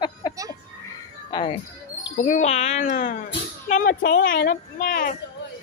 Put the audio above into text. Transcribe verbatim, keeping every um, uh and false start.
哎，不会玩了，那么出来了嘛。